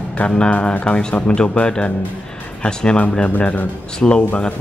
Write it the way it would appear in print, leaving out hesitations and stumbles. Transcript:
Karena kami sempat mencoba dan hasilnya memang benar-benar slow banget.